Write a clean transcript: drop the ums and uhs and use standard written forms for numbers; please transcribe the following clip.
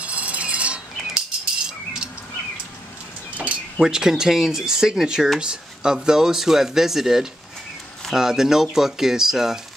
Which contains signatures of those who have visited. The notebook is